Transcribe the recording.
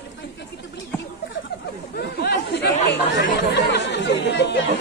Kita boleh tadi buka.